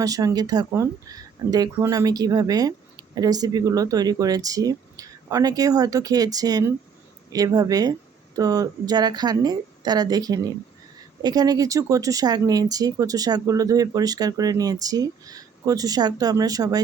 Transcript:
সঙ্গে থাকুন, দেখুন আমি কিভাবে রেসিপিগুলো তৈরি করেছি। অনেকেই হয়তো খেয়েছেন এভাবে, তো যারা খাননি তারা দেখে নিন। এখানে কিছু কচু শাক নিয়েছি, কচু শাকগুলো ধুয়ে পরিষ্কার করে নিয়েছি। কচু শাক তো আমরা সবাই